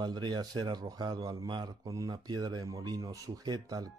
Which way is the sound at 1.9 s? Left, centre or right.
Right.